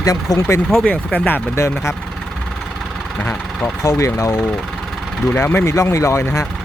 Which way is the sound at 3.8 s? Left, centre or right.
Left.